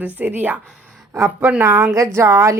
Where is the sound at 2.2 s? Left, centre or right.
Right.